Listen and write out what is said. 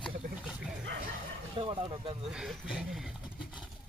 உட்காந்து.